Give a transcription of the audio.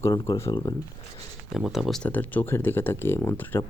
করে ফেলবেন। এমত অবস্থায় তার চোখের দিকে তাকিয়ে মন্ত্রটা।